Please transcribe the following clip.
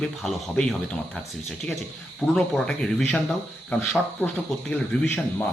ভালো হবেই হবে তোমার থার্ড সেমিস্টার, ঠিক আছে? পুরনো পড়াটাকে রিভিশন দাও, কারণ শর্ট প্রশ্ন করতে গেলে রিভিশন মাস্ট।